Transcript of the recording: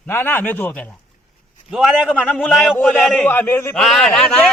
ના ના, અમે જોવો પેલા. જોવા દે કે મને હું લાયો કોદાળી. આ મેળ નહીં પડે. ના, ના, ના.